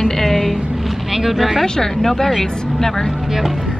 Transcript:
And a mango refresher. No berries. Never. Yep.